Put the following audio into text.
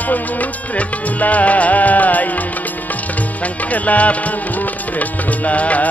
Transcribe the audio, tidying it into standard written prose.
पुत्र सुलाई, संकला पुत्र सुलाई।